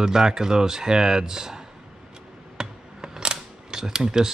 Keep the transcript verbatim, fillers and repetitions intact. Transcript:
The back of those heads. So I think this